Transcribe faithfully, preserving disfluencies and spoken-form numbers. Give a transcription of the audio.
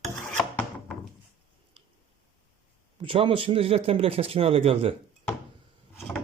Bıçağımız şimdi jiletten bile keskin hale geldi.